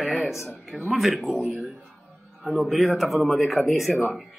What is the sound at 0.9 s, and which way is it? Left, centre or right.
Speech, centre.